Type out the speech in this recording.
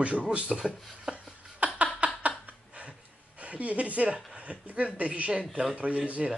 Mucho gusto. Ieri sera, quel deficiente, l'altro ieri sera.